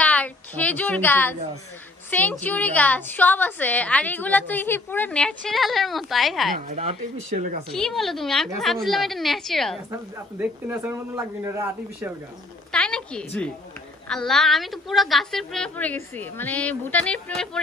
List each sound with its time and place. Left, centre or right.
0.0 s a sound: centre
2.0 s a woman's voice: centre
6.7 s speech: right
7.7 s a woman's voice: centre
12.7 s a woman's voice: centre